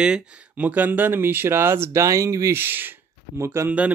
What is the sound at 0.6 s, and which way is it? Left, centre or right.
Speech, right.